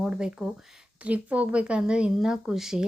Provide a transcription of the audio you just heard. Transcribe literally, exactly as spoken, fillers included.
ನೋಡಬೇಕು, ಟ್ರಿಪ್ ಹೋಗ್ಬೇಕಂದ್ರೆ ಇನ್ನೂ ಖುಷಿ.